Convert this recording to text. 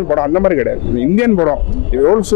படம் அந்த மாதிரி கிடையாது. இது இந்தியன் படம். இது எவ்வளோ.